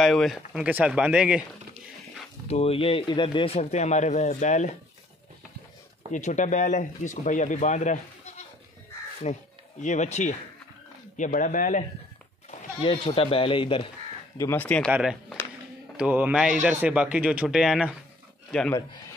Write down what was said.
आए हुए उनके साथ बांधेंगे। तो ये इधर देख सकते हैं हमारे बैल, ये छोटा बैल है जिसको भाई अभी बांध रहा है, नहीं ये बच्ची है, ये बड़ा बैल है, ये छोटा बैल है इधर जो मस्तियाँ कर रहा है। तो मैं इधर से बाकी जो छोटे हैं ना जानवर।